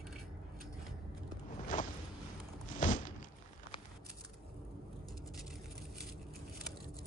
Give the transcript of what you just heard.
(no speech)